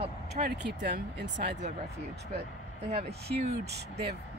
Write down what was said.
I'll try to keep them inside the refuge, but they have